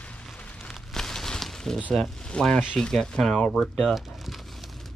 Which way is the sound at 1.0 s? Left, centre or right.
Centre.